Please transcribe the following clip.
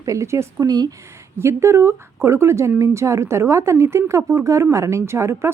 పెళ్లి చేసుకుని ఇద్దరు కొడుకులు జన్మించారు. తరువాత నితిన్ కపూర్ గారు మరణించారు.